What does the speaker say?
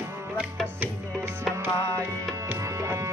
صورت سيني سمائي.